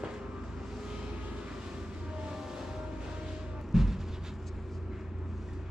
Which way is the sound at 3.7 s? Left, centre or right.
Centre.